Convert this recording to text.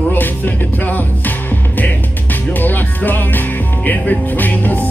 Rolls and guitars. Yeah, you're a rock star in between the.